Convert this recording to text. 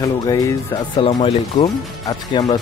Hello guys, আসসালামু আলাইকুম। আজকে আমরা